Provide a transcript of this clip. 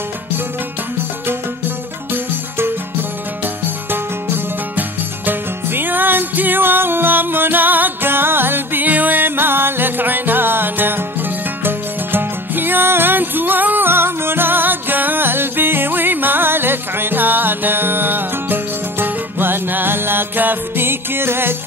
في أنت والله منى قلبي ومالك عنانه، يا أنت والله منى قلبي ومالك عنانه، وأنا لك أفديك.